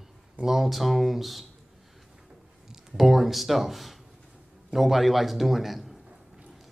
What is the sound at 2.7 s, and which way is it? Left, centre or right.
Speech, centre.